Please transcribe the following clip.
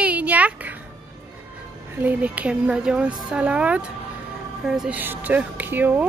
Lények. Lénikém nagyon szalad. Ez is tök jó.